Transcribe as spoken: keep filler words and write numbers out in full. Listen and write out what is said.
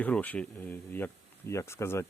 Гроші, е, як, як сказати.